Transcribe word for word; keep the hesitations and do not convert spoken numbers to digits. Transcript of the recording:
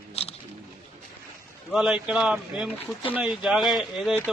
ఇవాళ ఇక్కడ మేము కూర్చున్న ఈ జాగా ఏదైతే.